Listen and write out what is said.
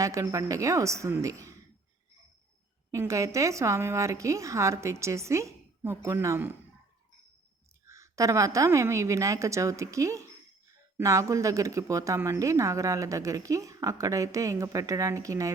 వినాయకుని పండుగ వస్తుంది. ఇంకైతే స్వామివారికి హారతి ఇచ్చేసి మొక్కున్నాము. తర్వాత మేము ఈ వినాయక చవితికి నాగుల దగ్గరికి పోతామండి, నాగరాల దగ్గరికి. అక్కడైతే ఇంక పెట్టడానికి.